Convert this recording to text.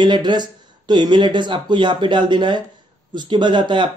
Address, तो email address आपको यहाँ पे डाल देना है। उसके बाद आता है।